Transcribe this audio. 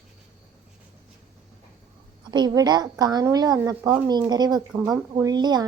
അപ്പോൾ ഇവിടെ കാനൂൽ വന്നപ്പോൾ മീൻകറി വെക്കുമ്പം ഉള്ളിയാണ്.